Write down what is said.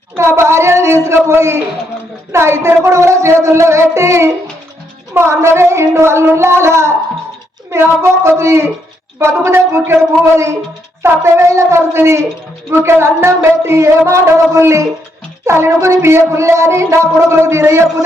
నా భార్యను తీసుకుపోయి నా ఇద్దరు కొడుకుల చేతుల్లో పెట్టి మా అన్నవే ఇండు అల్లుల్లాలా, మీ అవ్వొక్కది బతుకుతే బుక్కెడు పువ్వది, సత్తవేల ఖర్చుది, బుక్కెడు అన్నం పెట్టి ఏ మాట కుల్లి తల్లిని కొని బియ్య కుల్లి అని నా కొడుకులకు తీరయ్యపు.